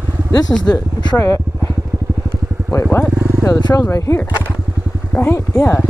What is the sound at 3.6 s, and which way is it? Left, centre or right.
Speech, left.